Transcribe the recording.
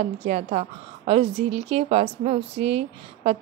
KIA था। और उस झील के पास में उसी।